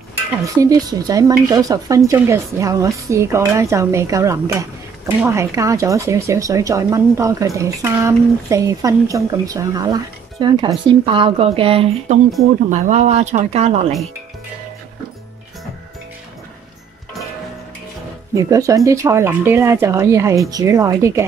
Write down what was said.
頭先啲薯仔燜咗10分鐘嘅時候，我試過呢就未夠腍嘅，咁我係加咗少少水，再燜多佢哋3、4分鐘咁上下啦。將頭先爆過嘅冬菇同埋娃娃菜加落嚟。如果想啲菜腍啲呢，就可以係煮耐啲嘅。